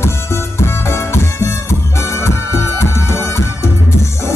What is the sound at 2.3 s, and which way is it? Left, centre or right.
Music, left.